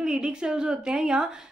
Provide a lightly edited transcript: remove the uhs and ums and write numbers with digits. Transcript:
Leydig cells होते हैं या।